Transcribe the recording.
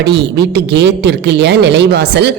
வீட்டு கேட் இருக்கு இல்லையா, நிலைவாசல்.